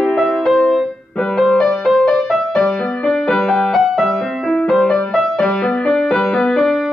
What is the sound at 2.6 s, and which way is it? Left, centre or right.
Music, left.